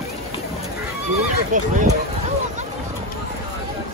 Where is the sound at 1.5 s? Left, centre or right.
Right.